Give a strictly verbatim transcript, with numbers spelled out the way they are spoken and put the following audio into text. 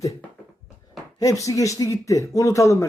Hepsi geçti gitti. Unutalım.